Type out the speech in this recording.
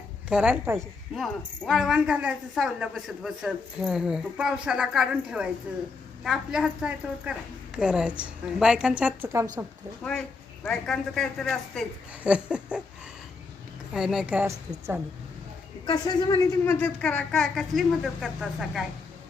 करायला पाहिजे. मग वाळवण घालायचं सावलीला बसत बसत. होय होय. मग पावसाला काढून ठेवायचं. ते आपल्या हातचं आहे तर करायचं. करायचं, बायकांच्या हातचं काम संपतं. होय, बायकांचं काहीतरी असतेच. काय नाही काय असते चालू. कशाची म्हणे ती मदत करा, काय कसली मदत करता काय?